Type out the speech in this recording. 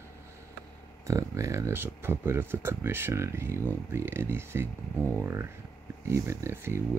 That man is a puppet of the Commission, and he won't be anything more, even if he